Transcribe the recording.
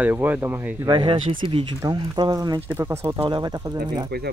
Eu vou dar uma reagida. E vai reagir esse vídeo. Então, provavelmente depois que eu soltar o Léo vai estar fazendo react. Coisa.